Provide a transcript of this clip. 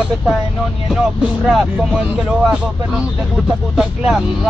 Está en on y en off, tu rap, como es que lo hago, pero si te gusta, puta clap. Mi